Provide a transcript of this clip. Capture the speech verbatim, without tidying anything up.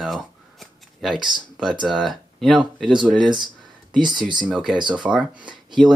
Though. Yikes. But, uh, you know, it is what it is. These two seem okay so far. Healing.